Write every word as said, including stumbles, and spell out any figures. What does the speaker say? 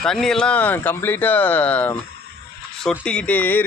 தண்ணியெல்லாம் கம்ப்ளீட்டாக சொட்டிக்கிட்டே.